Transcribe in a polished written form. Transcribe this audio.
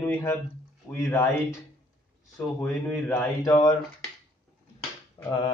We write, so when we write our